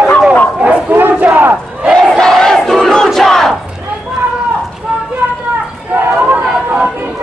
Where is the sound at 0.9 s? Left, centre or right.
Right.